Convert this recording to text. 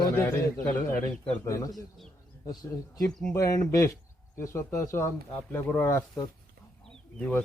Arrange करताना cheap and best. ते स्वतः आपल्याबरोबर असतात दिवस.